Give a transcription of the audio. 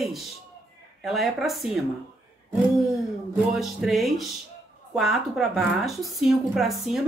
Ela é para cima. 1, 2, 3, 4 para baixo, 5 para cima.